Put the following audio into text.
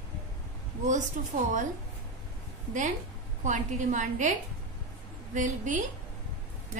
goes to fall, then quantity demanded will be.